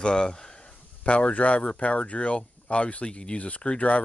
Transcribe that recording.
Power driver, power drill. Obviously you could use a screwdriver.